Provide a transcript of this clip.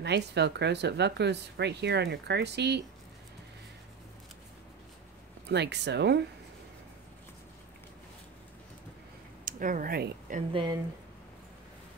Nice Velcro. So it Velcros right here on your car seat, like so. All right, and then